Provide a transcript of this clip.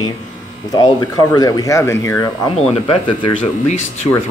With all of the cover that we have in here, I'm willing to bet that there's at least 2 or 3.